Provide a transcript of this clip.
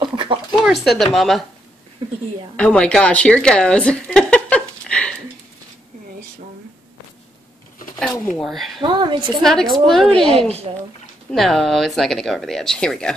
Oh, God. More, said the mama. Yeah. Oh my gosh, here goes. Nice, Mom. Oh, more. Mom, it's not exploding. Edge, no, it's not going to go over the edge. Here we go.